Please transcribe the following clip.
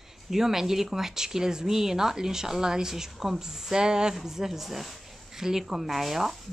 اليوم عندي لكم واحد التشكيلة زوينة اللي ان شاء الله غادي تعجبكم بزاف بزاف بزاف. خليكم معايا.